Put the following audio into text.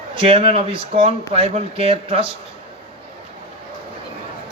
Chairman of ISKCON Tribal Care Trust.